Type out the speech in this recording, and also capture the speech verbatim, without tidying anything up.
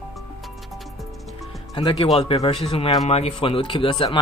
ꯍꯟꯗꯛꯀꯤ ꯋꯥꯜꯄꯦꯄꯔꯁꯤꯁꯨ ꯃꯌꯥꯝ ꯃꯥꯒꯤ ꯐꯣꯟꯗ ꯎꯠꯈꯤꯕꯗ ꯆꯞ।